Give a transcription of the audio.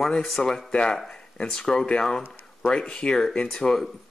Want to select that and scroll down right here until it